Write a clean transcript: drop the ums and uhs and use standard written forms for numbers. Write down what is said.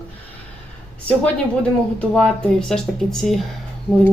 Сьогодні будемо готувати все ж таки ці млинці.